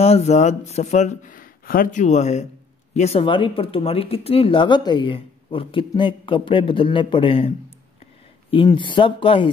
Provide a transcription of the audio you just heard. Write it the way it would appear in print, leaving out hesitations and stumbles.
ज़ाद सफ़र खर्च हुआ है, यह सवारी पर तुम्हारी कितनी लागत आई है और कितने कपड़े बदलने पड़े हैं, इन सब का।